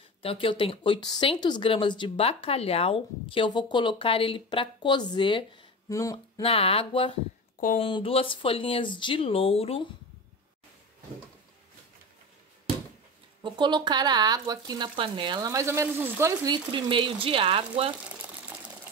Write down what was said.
Então aqui eu tenho 800 gramas de bacalhau, que eu vou colocar ele para cozer na água com duas folhinhas de louro. Vou colocar a água aqui na panela, mais ou menos uns 2,5 litros de água.